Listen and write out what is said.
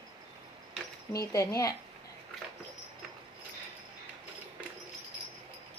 มีแต่เนี่ย